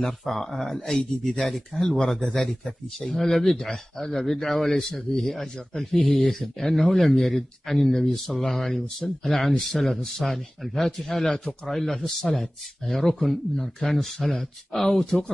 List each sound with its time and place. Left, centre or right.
0.0 s speech: centre
3.1 s speech: centre
14.7 s speech: centre